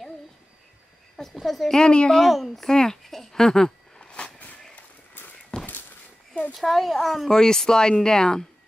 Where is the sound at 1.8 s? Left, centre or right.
Left.